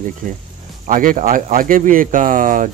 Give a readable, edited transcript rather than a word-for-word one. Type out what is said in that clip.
देखिए आगे भी एक।